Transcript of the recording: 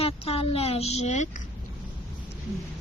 Talerzyk.